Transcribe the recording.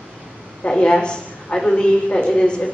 That yes, I believe that it is